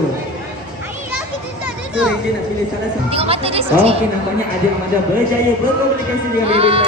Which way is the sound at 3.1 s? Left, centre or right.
Right.